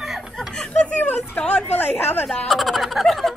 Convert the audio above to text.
Because he was gone for like half an hour.